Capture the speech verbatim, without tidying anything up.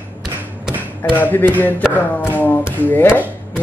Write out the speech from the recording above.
အဲ့တော့ဖြည်းဖြည်းချင်းကြက်သွန်ဖြူရယ်။